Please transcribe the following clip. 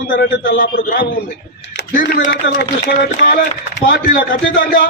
రెడ్డి తెల్లాపూర్ గ్రామం ఉంది. దీన్ని మీరంతా కూడా దృష్టిలో పెట్టుకోవాలి. పార్టీలకు అతీతంగా.